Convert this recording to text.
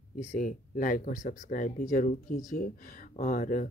इसे लाइक और सब्सक्राइब भी ज़रूर कीजिए और।